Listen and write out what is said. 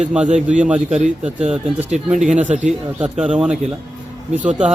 माझा एक दुय्यम अधिकारी त्यांचं स्टेटमेंट घेण्यासाठी तात्काळ रवाना केला. मी स्वतः.